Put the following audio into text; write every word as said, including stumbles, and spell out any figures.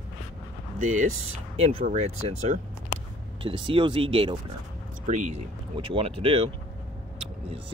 This infrared sensor to the C O Z gate opener. It's pretty easy. What you want it to do is